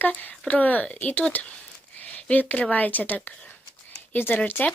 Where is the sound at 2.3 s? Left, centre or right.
Left.